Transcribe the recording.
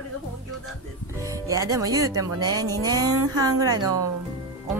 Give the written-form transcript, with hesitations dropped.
いや、でも言うてもね、2年半ぐらいの。